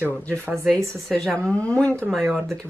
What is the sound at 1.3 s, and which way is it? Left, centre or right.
Speech, centre.